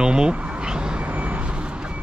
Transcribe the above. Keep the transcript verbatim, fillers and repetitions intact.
Normal.